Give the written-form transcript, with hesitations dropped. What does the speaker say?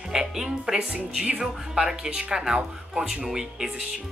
É imprescindível para que este canal continue existindo.